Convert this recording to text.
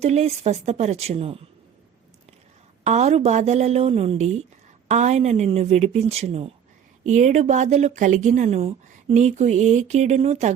చేతులే స్వస్థపరచును. ఆరు బాధలలో నుండి ఆయన నిన్ను విడిపించును. ఏడు బాధలు కలిగినను నీకు ఏ కీడును.